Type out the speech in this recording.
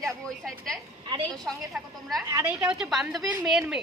যাবো ওই সাইডটায়, আর এই সঙ্গে থাকো তোমরা। আর এইটা হচ্ছে বান্ধবীর মেয়ের মেয়ে।